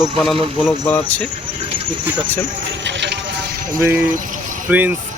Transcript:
Block বানাচ্ছে, দেখতেই পাচ্ছেন। প্রিন্স।